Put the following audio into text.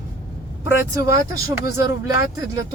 Працювати, щоб заробляти для